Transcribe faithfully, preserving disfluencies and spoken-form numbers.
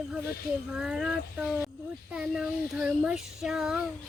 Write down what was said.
ভৱতি Bharat ভূতানাং ধৰ্মস্য।